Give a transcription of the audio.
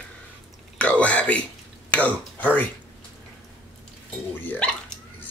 Go, Happy. Go. Hurry. Oh, yeah.